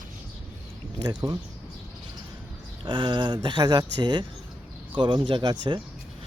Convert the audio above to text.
দেখুন, দেখা যাচ্ছে করমজা গাছে।